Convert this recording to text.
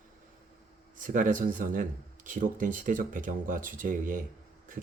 스가랴 선지서는 기록된 시대적 배경과 주제에 의해 크게.